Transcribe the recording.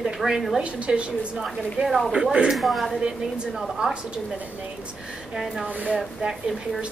That granulation tissue is not going to get all the blood supply that it needs and all the oxygen that it needs, and that impairs.